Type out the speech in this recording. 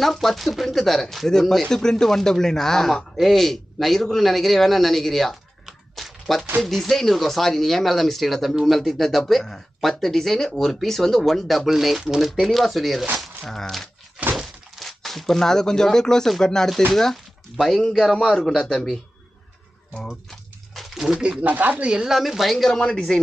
10 print தரேன். இது 10 print 199? ஆமா. ஏய், நான் இருக்கணும்னு நினைக்கிறேன், வேணாம்னு நினைக்கிறியா? 10 டிசைன் இருக்கும். சாரி, நீ ஏன் மேல தான் மிஸ்டேக் தம்பி, உன் மேல திட்டின தப்பு. 10 டிசைன், ஒரு பீஸ் வந்து 199. உனக்கு தெளிவா சொல்லிடுறேன். இப்போ நான் அதை கொஞ்சம் அப்படியே க்ளோஸ் அப் கட்டினா அடுத்த இதுவே பயங்கரமா இருக்கும்டா தம்பி. ஓகே. உனக்கு நான் காட்டுறது எல்லாமே பயங்கரமான டிசைன்.